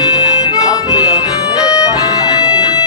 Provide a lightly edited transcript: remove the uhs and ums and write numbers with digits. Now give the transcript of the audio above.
Hopefully.